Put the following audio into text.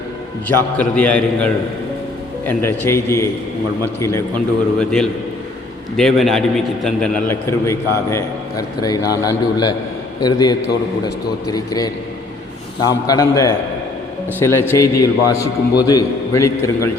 ஜாக்கிரதையாயிருங்கள் என்ற செய்தியை உங்கள் மத்தியில் கொண்டு வருவதில் தேவன் அடிமைக்கு தந்த நல்ல கிருபைக்காக கர்த்தரை நான் நன்றியுள்ள இருதயத்தோடு கூட ஸ்தோத்திரிக்கிறேன். நாம் கடந்த சில செய்தியில் வாசிக்கும்போது விழித்திருங்கள்.